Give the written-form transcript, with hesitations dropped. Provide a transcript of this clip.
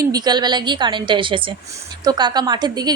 বিকালবেলা গিয়ে কারেন্টটা এসেছে। তো কাকা মাঠের দিকে।